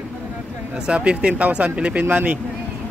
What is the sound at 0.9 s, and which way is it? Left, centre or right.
Speech, centre.